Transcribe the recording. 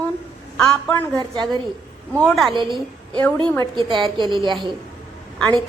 आपण घरच्या घरी मोड आलेली एवढी मटकी तयार केलेली आहे आणि.